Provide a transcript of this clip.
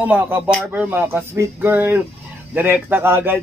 Mga ka-barber, mga ka-sweet girl, direkta kagad.